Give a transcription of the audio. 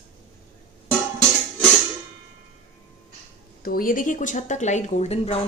तो ये देखिए कुछ हद तक light golden brown.